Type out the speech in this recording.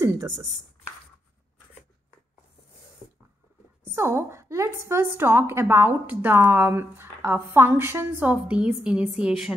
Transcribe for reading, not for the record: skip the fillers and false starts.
Synthesis. So let's first talk about the functions of these initiation.